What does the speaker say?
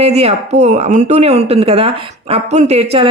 అప్పు ఉంటూనే ఉంటుంది కదా. అప్పును తీర్చాలని.